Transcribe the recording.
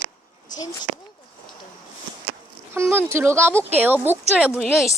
쟨 죽은 것 같기도 한번 들어가 볼게요. 목줄에 물려 있.